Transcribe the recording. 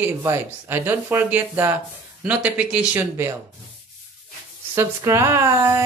Vibes. I don't forget the notification bell. Subscribe!